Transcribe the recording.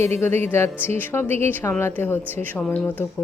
এদিক ওদিক যাচ্ছি, সব দিকেই সামলাতে হচ্ছে সময় মতো।